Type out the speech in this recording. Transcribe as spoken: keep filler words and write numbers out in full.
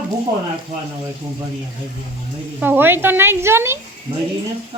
ભૂકો નાખવાનો હોય કુંભણિયા ભજીયામાં મરી. તો હોય તો નાખજો ની. મરીને.